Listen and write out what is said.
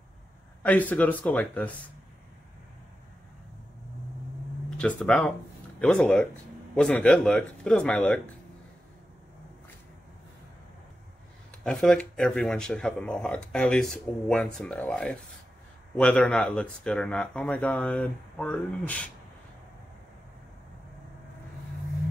I used to go to school like this. Just about. It was a look. Wasn't a good look, but it was my look. I feel like everyone should have a mohawk at least once in their life. Whether or not it looks good or not. Oh my god, orange.